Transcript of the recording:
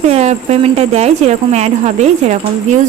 পেমেন্টটা দেয়, যেরকম অ্যাড হবে, যেরকম ভিউজ।